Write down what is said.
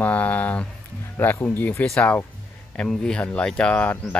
Ra khuôn viên phía sau em ghi hình lại cho.